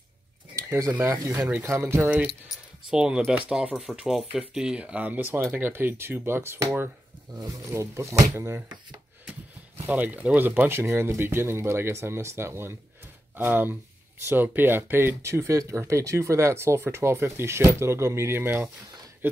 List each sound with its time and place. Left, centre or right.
0.9 s speech: right
1.6 s speech: right
2.9 s speech: centre; by 8.6 s right
9.8 s speech: right